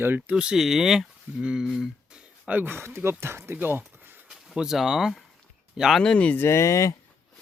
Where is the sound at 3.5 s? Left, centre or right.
Right.